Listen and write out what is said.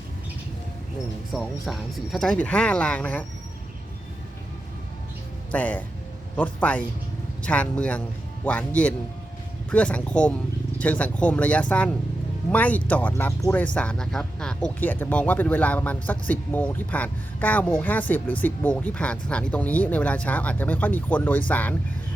1 2 3 4ถ้าจะให้ผิด 5 รางนะฮะ แต่ รถไฟ ชานเมือง หวานเย็น เพื่อสังคม เชิงสังคมระยะสั้น ไม่จอดรับผู้โดยสารนะครับโอเค อาจจะมองว่าเป็นเวลาประมาณสัก 10 โมงที่ผ่าน9โมง50 หรือ 10 โมงที่ผ่านสถานีตรงนี้ในเวลาเช้าอาจจะไม่ค่อยมีคนโดยสาร